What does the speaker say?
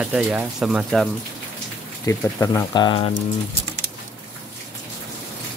Ada ya semacam di peternakan.